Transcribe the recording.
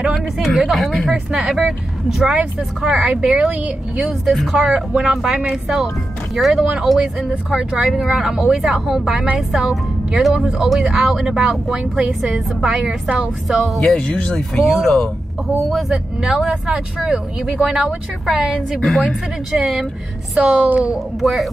I don't understand. You're the only person that ever drives this car. I barely use this car when I'm by myself. You're the one always in this car driving around. I'm always at home by myself. You're the one who's always out and about going places by yourself. So yeah, it's usually for you though. Who was it? No, that's not true. You be going out with your friends. You be going to the gym. So where?